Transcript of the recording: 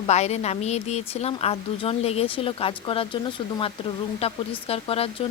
বাইরে নামিয়ে দিয়েছিলাম। আর দুজন লেগেছিল কাজ করার জন্য, শুধুমাত্র রুমটা পরিষ্কার করার জন্য।